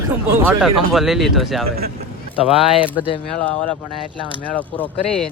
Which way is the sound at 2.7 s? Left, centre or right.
Centre.